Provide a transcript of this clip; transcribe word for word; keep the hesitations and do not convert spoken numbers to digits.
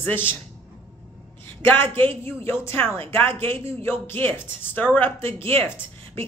Position. God gave you your talent. God gave you your gift. Stir up the gift.